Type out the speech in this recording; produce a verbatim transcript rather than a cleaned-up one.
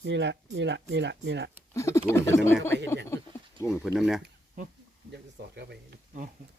นี่แหละ นี่แหละ นี่แหละ นี่แหละ วงให้เพิ่นนำแหน่ ไปเห็นอย่าง วงให้เพิ่นนำแหน่ ยังจะสอดเข้าไปเห็น อ๋อ